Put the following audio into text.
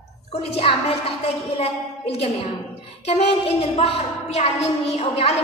كل دي أعمال تحتاج إلى الجماعة. كمان إن البحر بيعلمني أو بيعلم.